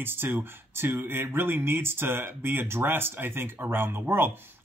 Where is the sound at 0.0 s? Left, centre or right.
Right.